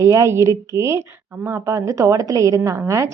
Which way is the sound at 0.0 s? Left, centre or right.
Right.